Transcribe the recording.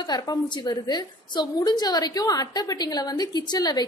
கரப்பாம்பூச்சி வருது. ஸோ முடிஞ்ச வரைக்கும் அட்டைப்பெட்டிங்களை வந்து கிச்சன்ல.